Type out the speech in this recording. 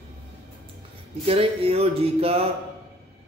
ये कह रहे हैं ए और जी का।